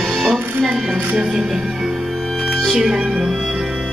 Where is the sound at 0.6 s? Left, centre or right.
Centre.